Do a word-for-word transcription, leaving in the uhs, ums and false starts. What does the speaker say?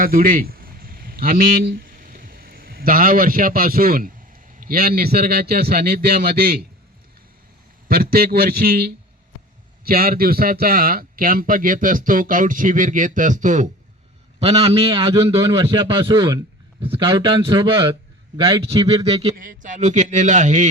धुळे. आम्ही दहा वर्षापासून या निसर्गाच्या सानिध्यामध्ये प्रत्येक वर्षी चार दिवसाचा कॅम्प घेत असतो, स्काउट शिबिर घेत असतो. पण आम्ही अजून दोन वर्षापासून स्काउटांसोबत गाईड शिबिर देखील हे चालू केलेलं आहे.